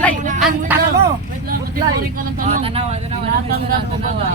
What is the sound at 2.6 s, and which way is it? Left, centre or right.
Speech, right.